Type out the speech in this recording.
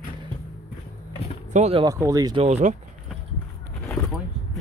Thought they lock all these doors up.